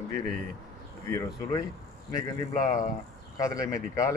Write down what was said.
Răspândirii virusului. Ne gândim la cadrele medicale.